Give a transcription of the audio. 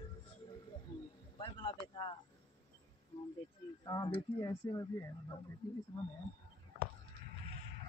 कोई वाला बेटा, हाँ, बेटी। हाँ, बेटी ऐसे में भी है, मतलब बेटी के समान है।